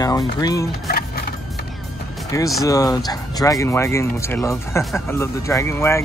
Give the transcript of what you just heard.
Now in green. Here's the Dragon Wagon, which I love. I love the Dragon Wagon.